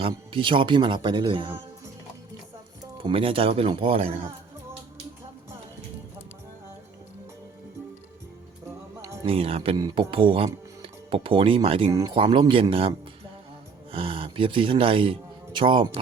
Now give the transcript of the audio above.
ครับพี่ชอบพี่มารับไปได้เลยนะครับ ผมไม่แน่ใจว่าเป็นหลวงพ่ออะไรนะครับ นี่นะเป็นปกโพครับ ปกโพนี่หมายถึงความร่มเย็นนะครับPFC ท่านใดชอบ